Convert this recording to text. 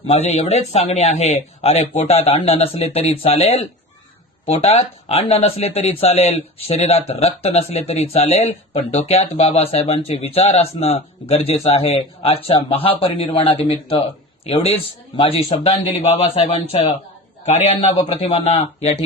माझे एवढेच सांगणे आहे, अरे पोटात अन्न नसले तरी चालेल, पोटात अन्न नसले तरी चालेल, शरीरात रक्त नसले तरी चालेल, पण डोक्यात बाबासाहेबांचे विचार असणं गरजेचं आहे. आजच्या महापरिनिर्वाणानिमित्त एवढीच माझी शब्दांजली बाबासाहेबांच्या कार्यांना व प्रतिमांना या.